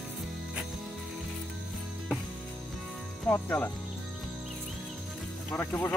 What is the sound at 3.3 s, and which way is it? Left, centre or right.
Speech, left.